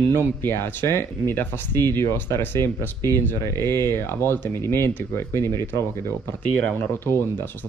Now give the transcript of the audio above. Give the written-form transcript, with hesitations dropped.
Non piace, mi dà fastidio stare sempre a spingere e a volte mi dimentico e quindi mi ritrovo che devo partire a una rotonda, sono stato